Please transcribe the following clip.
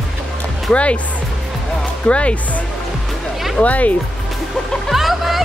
Grace! Grace! Yeah? Wave! Oh my